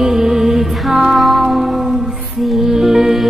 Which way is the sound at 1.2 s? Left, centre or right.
Centre.